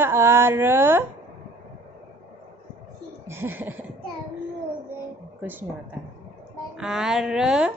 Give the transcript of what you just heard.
R कुछ नहीं होता। आर।